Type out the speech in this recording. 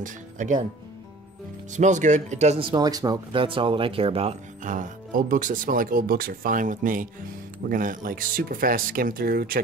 Again, smells good. It doesn't smell like smoke. That's all that I care about. Old books that smell like old books are fine with me. We're gonna like super fast skim through, check.